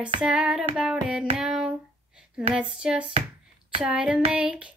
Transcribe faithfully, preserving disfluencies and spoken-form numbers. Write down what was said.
Sad about it now. Let's just try to make.